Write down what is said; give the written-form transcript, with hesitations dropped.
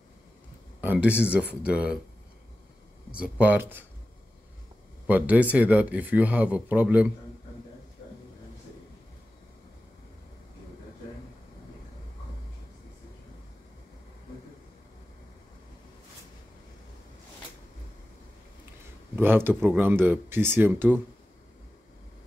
And this is the part. But they say that if you have a problem, And that's why I'm saying, give it a try and make a conscious decision. Do I have to program the PCM too?